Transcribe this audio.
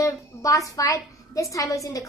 Boss fight. This time it's in the